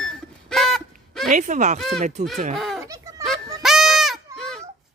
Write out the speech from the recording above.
Even wachten met toeteren.